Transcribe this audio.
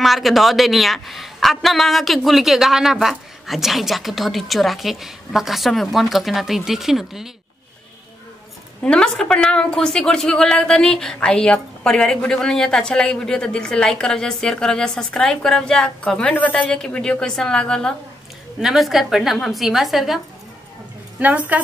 मार के धो देनिया, इतना महंगा के कुल के गहना बा, आ जाई जाके धो दी चोरा के बकासा में बंद करके, ना तो ई देखी न तो ले। नमस्कार प्रणाम, हम खुशी गोड़ को लागतनी। आई अब पारिवारिक वीडियो बनाई जाता, अच्छा लगे वीडियो तो दिल से लाइक करब जा, शेयर करब जा, सब्सक्राइब करब जा, कमेंट बताब जा कि वीडियो कैसन लागल है। नमस्कार प्रणाम, हम सीमा सरगम। नमस्कार।